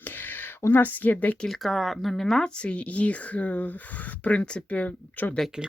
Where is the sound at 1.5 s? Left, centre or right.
Centre; by 5.2 s left.